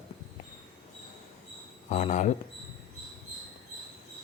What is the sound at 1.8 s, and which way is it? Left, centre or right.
Speech, left.